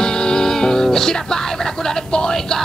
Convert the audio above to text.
Ja sinä päivänä, kun hänen poika.